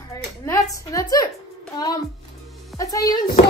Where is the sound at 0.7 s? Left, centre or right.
Centre.